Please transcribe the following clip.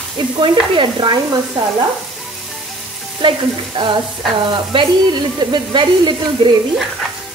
It's going to be a dry masala, like very little, with very little gravy.